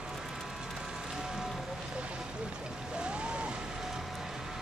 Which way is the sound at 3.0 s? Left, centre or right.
Centre.